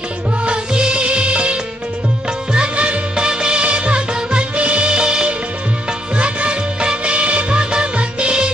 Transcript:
होशी स्वतंत्र ते भगवती, स्वतंत्र ते भगवती.